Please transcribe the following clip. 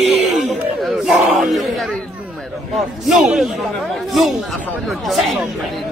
Noi, sempre.